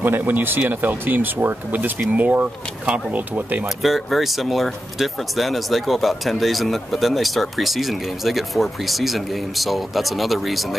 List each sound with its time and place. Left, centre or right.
0.0 s speech: right
3.8 s speech: centre